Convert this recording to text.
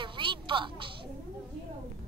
Read books.